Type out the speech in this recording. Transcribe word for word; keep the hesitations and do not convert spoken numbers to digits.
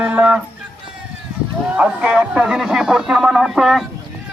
আজকে একটা জিনিসই প্রতীয়মান হচ্ছে।